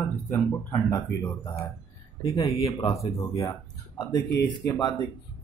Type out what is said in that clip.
जिससे हमको ठंडा फील होता है। ठीक है, ये प्रोसेस हो गया। अब देखिए इसके बाद।